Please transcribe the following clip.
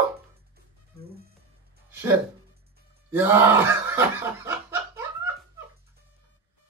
Shit. Yeah.